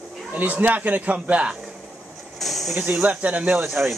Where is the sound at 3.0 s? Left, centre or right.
Right.